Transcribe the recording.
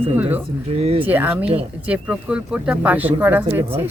হলো যে আমি যে প্রকল্পটা পাশ করা হয়েছে।